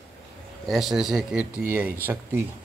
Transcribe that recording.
SSAKTI Shakti.